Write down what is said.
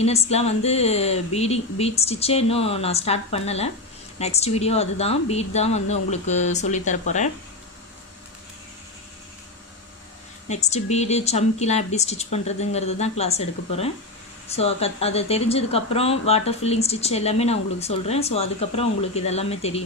பிகினர்ஸ்க்குலாம் வந்து பீட் ஸ்டிச்சே இன்னும் நான் ஸ்டார்ட் பண்ணலை. நெக்ஸ்ட் வீடியோ அதுதான், பீட் தான் வந்து உங்களுக்கு சொல்லித்தர போகிறேன். நெக்ஸ்ட்டு பீடு சம்கிலாம் எப்படி ஸ்டிச் பண்ணுறதுங்கிறது தான் கிளாஸ் எடுக்க போகிறேன். ஸோ அதை தெரிஞ்சதுக்கப்புறம் water filling stitch எல்லாமே நான் உங்களுக்கு சொல்கிறேன். ஸோ அதுக்கப்புறம் உங்களுக்கு இதெல்லாமே தெரியும்.